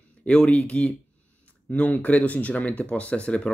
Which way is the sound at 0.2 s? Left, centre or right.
Left.